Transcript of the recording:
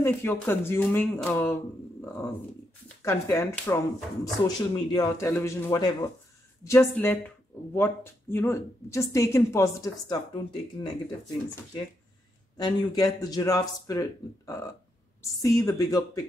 If you're consuming content from social media or television, whatever, just let what, you know, just take in positive stuff. Don't take in negative things, okay? And you get the giraffe spirit, see the bigger picture.